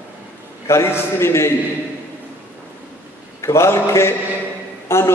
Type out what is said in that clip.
Carissimi miei, qualche anno.